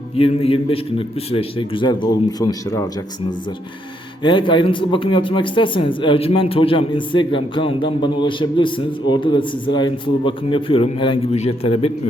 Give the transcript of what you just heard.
20-25 günlük bir süreçte güzel ve olumlu sonuçları alacaksınızdır. Eğer ki ayrıntılı bakım yaptırmak isterseniz Ercüment Hocam Instagram kanalından bana ulaşabilirsiniz. Orada da sizlere ayrıntılı bakım yapıyorum. Herhangi bir ücret talep etmiyorum.